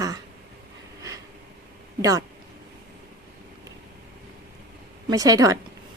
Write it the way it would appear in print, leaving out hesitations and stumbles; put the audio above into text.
Dot ไม่ใช่ dot.